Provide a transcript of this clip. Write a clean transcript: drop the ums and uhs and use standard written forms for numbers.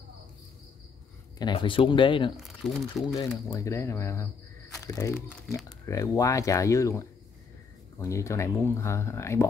Cái này phải xuống đế nữa, xuống đế nữa, quay cái đế này mà không rễ quá trời dưới luôn á. Còn như chỗ này muốn ấy bỏ.